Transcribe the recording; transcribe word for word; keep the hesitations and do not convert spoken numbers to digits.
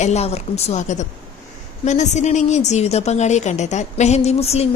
എല്ലാവർക്കും സ്വാഗതം. മനസ്സിനിണങ്ങിയ ജീവിത പങ്കാളിയെ കണ്ടെത്താൻ മെഹന്തി മുസ്ലിം.